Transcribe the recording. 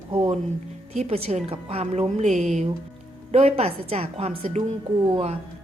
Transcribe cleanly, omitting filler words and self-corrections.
คนที่เผชิญกับความล้มเหลว โดยปราศจากความสะดุ้งกลัว